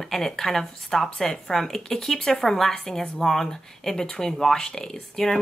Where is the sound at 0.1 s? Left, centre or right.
Centre.